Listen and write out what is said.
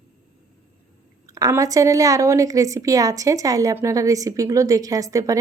আমার চ্যানেলে আরও অনেক রেসিপি আছে, চাইলে আপনারা রেসিপিগুলো দেখে আসতে পারেন।